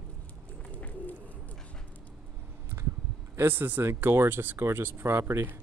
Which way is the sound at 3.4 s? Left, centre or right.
Right.